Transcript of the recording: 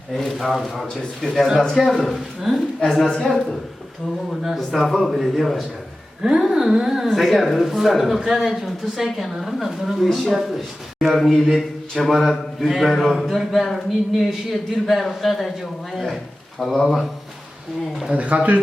Ey, tamam, tamam, çe şükür. Ez nas kerdo? Hı? Ez nas kerdo? To nas. Mustafa, belediye başkanı. Hı, hı. Se kena, durum tu sen? Qedecim, tu se kena, rind a, durum? Weşîya to işte. Ya nîlet çê ma ra dûr bero. Dûr bero, nêweşîye dûr bero, qedecim, he. Allah Allah. He. Hadi xatir.